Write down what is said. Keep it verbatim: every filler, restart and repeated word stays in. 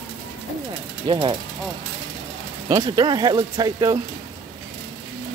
Who's that? Your hat. Oh. Don't your darn hat look tight though?